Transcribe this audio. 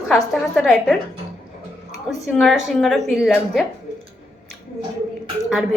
খাস্তা খাস্তা টাইপের, সিঙ্গারা সিঙ্গারা ফিল লাগছে। আর।